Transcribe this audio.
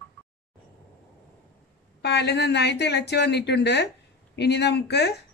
പാല് നന്നായി തിളച്ച് വന്നിട്ടുണ്ട്. ഇനി നമുക്ക്